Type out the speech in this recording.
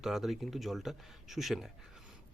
তাড়াতাড়ি কিন্তু জলটা শুষে নেয়।